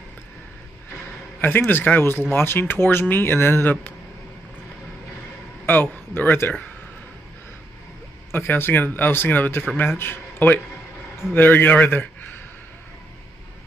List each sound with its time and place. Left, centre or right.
1.7 s speech: left
5.7 s speech: left
8.3 s a man's voice: left